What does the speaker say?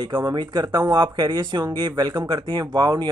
उम्मीद करता हूँ आप खैरियत से होंगे। Welcome करते हैं वाओ।